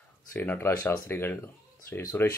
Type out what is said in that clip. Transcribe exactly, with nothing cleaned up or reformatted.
Sri Nataraj Sastrigal, Sri Suresh.